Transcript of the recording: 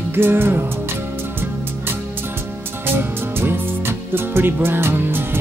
Girl with the pretty brown.